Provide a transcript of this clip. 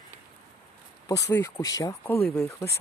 По своїх кущах, коли ви їх висаджуєте.